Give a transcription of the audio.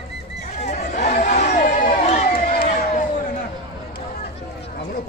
Vámonos.